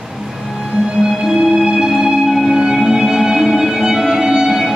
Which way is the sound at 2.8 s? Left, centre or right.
Right.